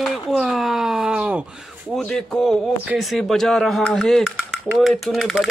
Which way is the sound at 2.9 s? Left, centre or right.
Centre.